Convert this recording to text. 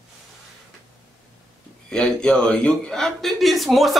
Yeah, yo, you this most.